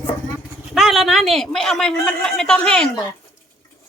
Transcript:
ได้แล้วนะนี่ ไม่เอาไม่ มันไม่ต้องแห้งบ่